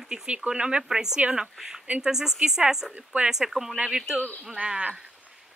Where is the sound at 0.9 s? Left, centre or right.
Centre.